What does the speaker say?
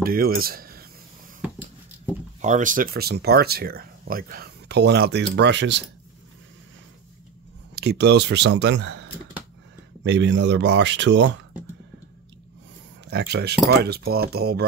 Do is harvest it for some parts here, like pulling out these brushes. Keep those for something. Maybe another Bosch tool. Actually, I should probably just pull out the whole brush.